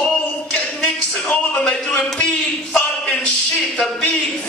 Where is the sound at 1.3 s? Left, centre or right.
Centre.